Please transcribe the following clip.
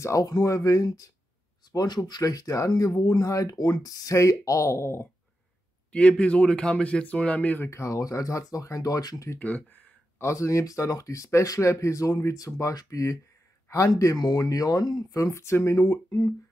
Ist auch nur erwähnt. SpongeBob schlechte Angewohnheit und Say All. Die Episode kam bis jetzt nur in Amerika raus, also hat es noch keinen deutschen Titel. Außerdem gibt es da noch die Special-Episoden, wie zum Beispiel Handemonion, 15 Minuten.